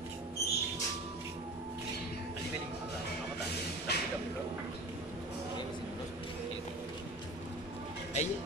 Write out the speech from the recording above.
අලි වලින් අමතන්නේ www.gamesing.lk. ඇයි?